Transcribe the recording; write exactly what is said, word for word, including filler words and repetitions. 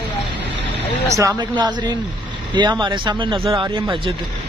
अस्सलाम वालेकुम नाज़रीन, ये हमारे सामने नज़र आ रही है मस्जिद।